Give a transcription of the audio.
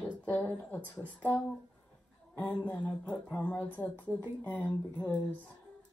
Just did a twist out, and then I put perm rods at the end because